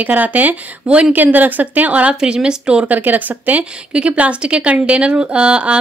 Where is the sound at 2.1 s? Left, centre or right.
Centre.